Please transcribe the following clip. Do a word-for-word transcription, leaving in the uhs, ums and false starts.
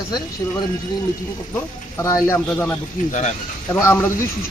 আছে, সে ব্যাপারে meeting meeting করবো। তারা আইলে আমরা জানাবো কি হয়েছে। এবং আমরা যদি সুষ্ঠু।